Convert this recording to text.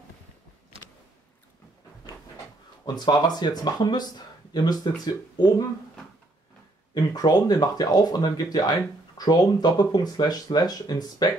Und zwar, was ihr jetzt machen müsst, ihr müsst jetzt hier oben im Chrome, den macht ihr auf und dann gebt ihr ein Chrome Doppelpunkt Slash Slash